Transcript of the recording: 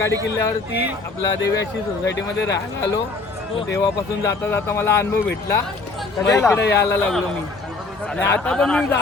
गाडी किल्ल्यावरती आपल्या देव्याशी सोसायटीमध्ये राहायला आलो. मग तेव्हापासून जाता जाता मला अनुभव भेटला, मग इकडे यायला लागलो मी आणि आता पण मी.